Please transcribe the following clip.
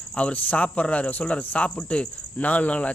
அவர் சாப்பிட்றாரு. சொல்கிறாரு, சாப்பிட்டு 4 நாள்.